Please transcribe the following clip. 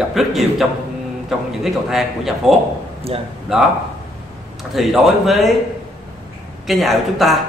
Gặp rất nhiều trong những cái cầu thang của nhà phố. Đó. Thì đối với cái nhà của chúng ta.